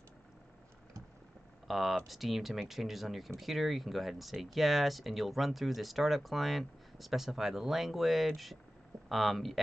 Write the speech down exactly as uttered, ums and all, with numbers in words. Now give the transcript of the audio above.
Uh, Steam to make changes on your computer. You can go ahead and say yes, and you'll run through the startup client, specify the language, um,